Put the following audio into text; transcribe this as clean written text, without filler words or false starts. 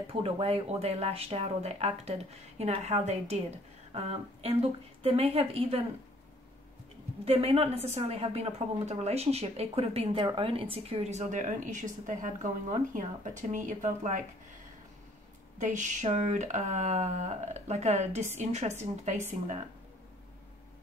Pulled away or they lashed out or they acted, you know, how they did. And look, there may not necessarily have been a problem with the relationship. It could have been their own insecurities or their own issues that they had going on here. But to me, it felt like they showed like a disinterest in facing that.